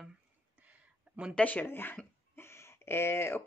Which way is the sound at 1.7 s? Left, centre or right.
Left.